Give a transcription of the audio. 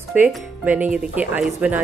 से मैंने ये देखिए आइज़ बना।